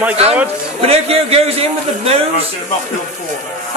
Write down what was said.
My God. And Pinocchio goes in with the nose. It must be on 4 now.